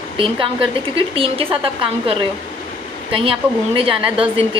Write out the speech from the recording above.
Team काम करती है क्योंकि टीम के साथ आप काम कर रहे हो। कहीं आपको घूमने जाना है 10 दिन के।